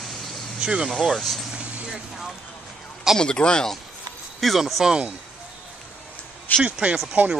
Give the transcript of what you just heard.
She's on the horse. You're a cowgirl now. I'm on the ground. He's on the phone. She's paying for pony.